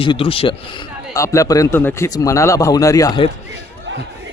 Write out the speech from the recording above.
ही दृश्य आपल्यापर्यंत नक्कीच मनाला भावणारी आहेत.